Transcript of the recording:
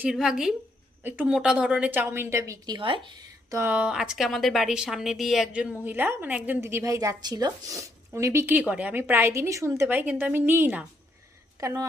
বেশিরভাগই একটু মোটা ধরনের চাউমিনটা বিক্রি হয়। তো আজকে আমাদের বাড়ির সামনে দিয়ে একজন মহিলা, মানে একজন দিদিভাই যাচ্ছিল, উনি বিক্রি করে। আমি প্রায় দিনই শুনতে পাই, কিন্তু আমি নিই না। কেন?